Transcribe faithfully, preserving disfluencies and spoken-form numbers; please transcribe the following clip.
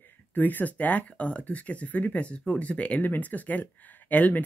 Du er ikke så stærk, og du skal selvfølgelig passes på, ligesom alle mennesker skal. Alle mennesker.